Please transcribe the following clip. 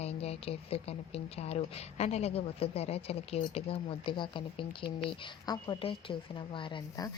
Enjoy చేస్తూ కనిపించారు. And అలాగే వసుధర చాలా క్యూట్గా ముద్దుగా కనిపించింది. ఆ ఫొటోస్ చూసిన వారంతా.